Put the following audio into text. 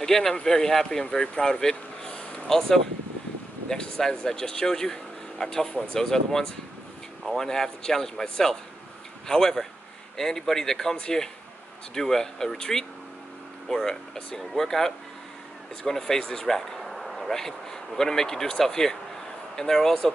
Again, I'm very happy, I'm very proud of it. Also, the exercises I just showed you are tough ones. Those are the ones I want to have to challenge myself. However, anybody that comes here to do a retreat or a single workout is going to face this rack. All right? I'm going to make you do stuff here. And there are also